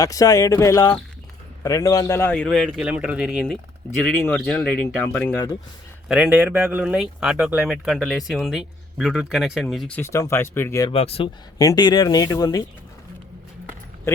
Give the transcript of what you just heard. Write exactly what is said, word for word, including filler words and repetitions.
లక్ష ఏడు వేల రెండు వందల ఇరవై ఏడు కిలోమీటర్ తిరిగింది. Reading original, reading tampering కాదు. రెండు ఎయిర్ బ్యాగులు ఉన్నాయి. Auto climate control AC ఉంది. Bluetooth connection, music system, five speed gear box, interior నీట్గా ఉంది.